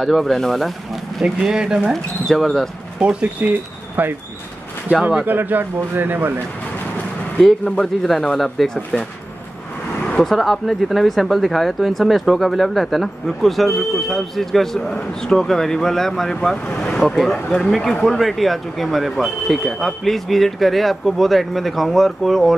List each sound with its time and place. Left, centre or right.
0.0 s speech: centre
1.2 s speech: centre
2.2 s speech: centre
3.0 s speech: right
5.2 s a man's voice: right
7.3 s speech: centre
10.0 s a sound: centre
10.3 s speech: centre